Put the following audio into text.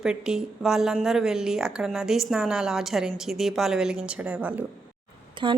పెట్టి వాళ్ళందరూ వెళ్ళి అక్కడ నదీ స్నానాలు ఆచరించి దీపాలు వెలిగించేవాళ్ళు. కానీ.